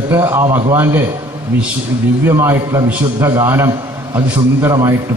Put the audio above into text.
ആ ഭഗവാന്റെ ദിവ്യമായിട്ടുള്ള വിശുദ്ധ ഗാനം അതിസുന്ദരമായിട്ട്.